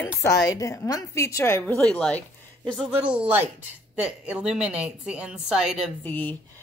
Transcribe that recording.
Inside, one feature I really like is a little light that illuminates the inside of the